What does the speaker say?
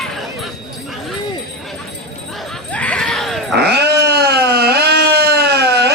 ఆ.